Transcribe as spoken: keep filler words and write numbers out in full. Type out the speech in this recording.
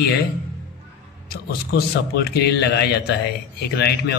है तो उसको सपोर्ट के लिए लगाया जाता है। एक राइट में।